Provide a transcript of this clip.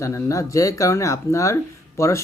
জানেন না, যে কারণে আপনার পড়াশোনা।